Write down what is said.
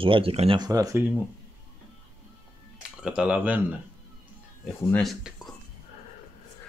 Ζωάκια καμιά φορά, φίλοι μου, καταλαβαίνουνε, έχουν αίσθητικο.